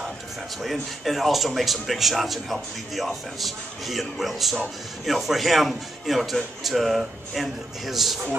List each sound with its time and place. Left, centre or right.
0.6 s speech: centre